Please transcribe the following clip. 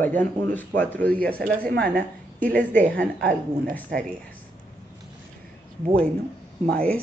Vayan unos 4 días a la semana y les dejan algunas tareas. Bueno, maestro.